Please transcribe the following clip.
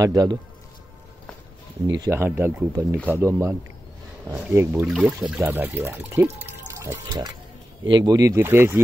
हाथ डालो नीचे, हाथ डाल के ऊपर निकालो माल। हाँ, एक बोरी ये सब ज़्यादा गया है, ठीक। अच्छा, एक बोरी दीपेश जी।